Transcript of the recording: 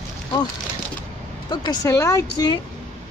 Oh, το κασελάκι.